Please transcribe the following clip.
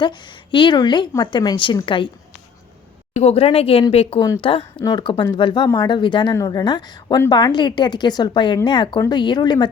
ಈರುಳ್ಳಿ ಮತ್ತು ಮೆಣಸಿನ್ಕಾಯಿ. ಈಗ ಒಗ್ಗರಣೆಗೆ ಏನು ಬೇಕು ಅಂತ ನೋಡ್ಕೊಬಂದ್ವಲ್ವ, ಮಾಡೋ ವಿಧಾನ ನೋಡೋಣ. ಒಂದು ಬಾಣಲಿ ಇಟ್ಟು ಅದಕ್ಕೆ ಸ್ವಲ್ಪ ಎಣ್ಣೆ ಹಾಕ್ಕೊಂಡು ಈರುಳ್ಳಿ ಮತ್ತು